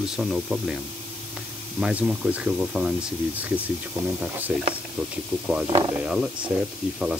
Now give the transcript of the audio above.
Solucionou o problema. Mais uma coisa que eu vou falar nesse vídeo, esqueci de comentar com vocês. Tô aqui com o código dela, certo? E falar.